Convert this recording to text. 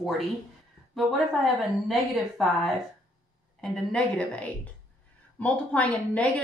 40. But what if I have a negative 5 and a negative 8? Multiplying a negative